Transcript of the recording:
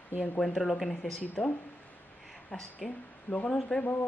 Y encuentro lo que necesito. Así que luego nos vemos.